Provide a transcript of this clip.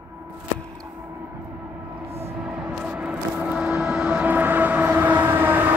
(no speech)